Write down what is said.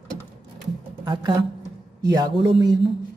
Acá, y hago lo mismo.